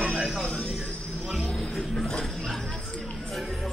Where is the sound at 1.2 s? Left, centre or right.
Centre.